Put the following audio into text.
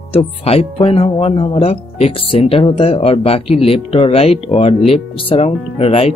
तो 5.1 हमारा एक सेंटर होता है और बाकी लेफ्ट और राइट और left surround right.